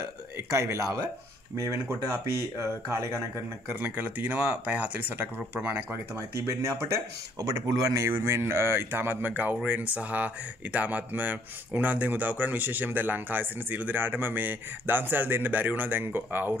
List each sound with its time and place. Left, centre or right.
0.5 s speech: right
3.8 s speech: right
6.1 s speech: right
8.1 s speech: right